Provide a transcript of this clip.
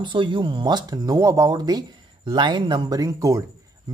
So you must know about the line numbering code.